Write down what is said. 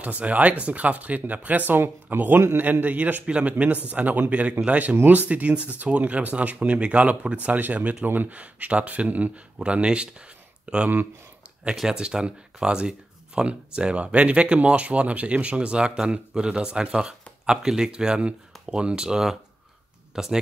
Das Ereignis in Kraft treten, Erpressung. Am runden Ende, jeder Spieler mit mindestens einer unbeerdigten Leiche muss die Dienste des Totengräbers in Anspruch nehmen, egal ob polizeiliche Ermittlungen stattfinden oder nicht. Erklärt sich dann quasi von selber. Wären die weggemorscht worden, habe ich ja eben schon gesagt, dann würde das einfach abgelegt werden und das nächste.